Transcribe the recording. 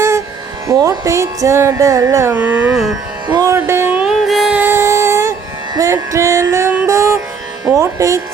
ஓட்டை சடலம் ஒடுங்க, வெற்றெலும்பு ஓட்டை.